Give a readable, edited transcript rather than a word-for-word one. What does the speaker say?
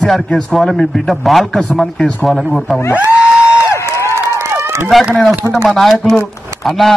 కేసీఆర్ కేసుకోవాలి, మీ బిడ్డ బాల్క సుమన్ కేసుకోవాలని కోరుతా ఉన్నా. ఇందాక నేను వస్తుంటే మా నాయకులు అన్న